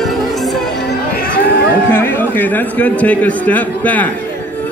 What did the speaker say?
Okay, that's good. Take a step back.